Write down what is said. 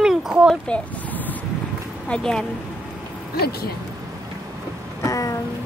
In Corpus. Again. Again.